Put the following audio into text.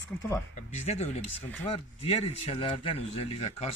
Sıkıntı var. Bizde de öyle bir sıkıntı var. Diğer ilçelerden özellikle Kars